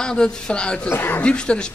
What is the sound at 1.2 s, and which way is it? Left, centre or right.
Speech, centre.